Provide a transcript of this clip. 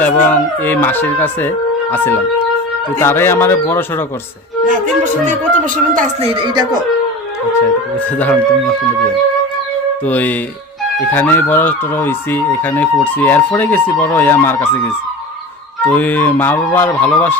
এবং এই মাসির কাছে আসিলাম, তো তারাই আমার বড় সড়ো করছে। না, 3 বছর থেকে কত বছর পর্যন্ত আসলে এইটা কো। আচ্ছা, এটা বলতে দাঁড়ান, তুমি মাঝখানে দিবেন। তো এখানে বড় টড় হয়েছি, এখানে পড়ছি, এরপরে গেছি বড় হইয়া মার কাছে গেছি। তো এই মা বাবার ভালোবাসা।